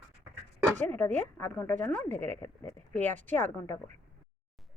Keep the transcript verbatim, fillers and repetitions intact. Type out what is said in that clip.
এটা দিয়ে আধ ঘন্টার জন্য ঢেকে রেখে দেবে। ফিরে আসছি আধ ঘন্টা পর।